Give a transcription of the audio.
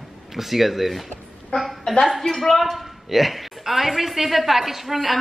We'll see you guys later. That's your vlog? Yeah. I received a package from